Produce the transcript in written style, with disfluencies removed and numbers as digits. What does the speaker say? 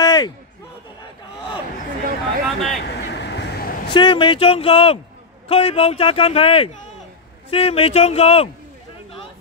消滅中共，拘捕習近平，消滅中共。